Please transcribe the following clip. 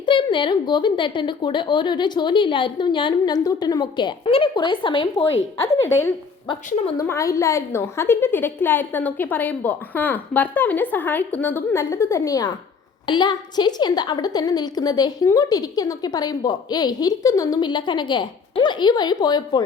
ഇത്രയും നേരം ഗോവിന്ദേട്ടന്റെ കൂടെ ഓരോരോ ജോലിയിലായിരുന്നു ഞാനും നന്ദൂട്ടനുമൊക്കെ. അങ്ങനെ കുറേ സമയം പോയി. അതിനിടയിൽ ഭക്ഷണമൊന്നും ആയില്ലായിരുന്നു. അതിന്റെ തിരക്കിലായിരുന്നെന്നൊക്കെ പറയുമ്പോൾ ഭർത്താവിനെ സഹായിക്കുന്നതും നല്ലത് തന്നെയാ. അല്ല ചേച്ചി എന്താ അവിടെ തന്നെ നിൽക്കുന്നത്, ഇങ്ങോട്ടിരിക്കുന്നൊക്കെ പറയുമ്പോൾ ഏയ് ഇരിക്കുന്നൊന്നുമില്ല കനകെ, ഞങ്ങൾ ഈ വഴി പോയപ്പോൾ.